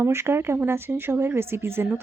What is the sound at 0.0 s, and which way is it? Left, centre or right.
Speech, right.